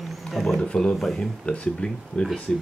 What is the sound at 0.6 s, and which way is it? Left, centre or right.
Speech, centre.